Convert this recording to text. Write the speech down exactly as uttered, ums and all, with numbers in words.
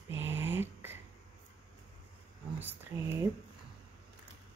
Back, long strip.